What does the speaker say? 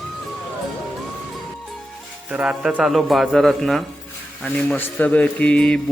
तर आत्ताच आलो बाजारातनं आणि मस्तपैकी.